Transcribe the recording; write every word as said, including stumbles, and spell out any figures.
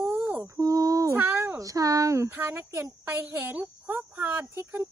ภู ช่าง ช่าง ถ้านักเรียนไปเห็นข้อความที่ขึ้น